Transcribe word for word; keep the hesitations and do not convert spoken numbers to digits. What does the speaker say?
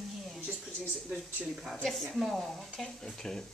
Here. Just putting a bit of chili powder. Just yeah. more, okay? Okay.